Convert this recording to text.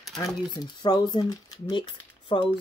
I'm using frozen mixed frozen.